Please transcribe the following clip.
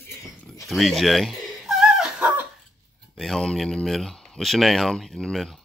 3J. They homie in the middle. What's your name, homie? In the middle.